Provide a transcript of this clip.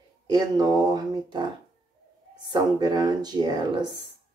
Enorme, tá? São grandes elas.